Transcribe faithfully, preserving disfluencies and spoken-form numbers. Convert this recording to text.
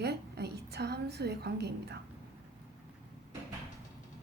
아니, 이차 함수의 관계입니다.